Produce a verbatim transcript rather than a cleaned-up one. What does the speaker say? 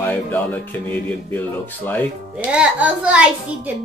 Five dollar Canadian bill looks like. Yeah, also I see the.